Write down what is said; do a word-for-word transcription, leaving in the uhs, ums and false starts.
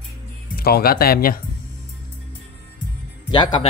Còn cả tem nha. Giá cặp này.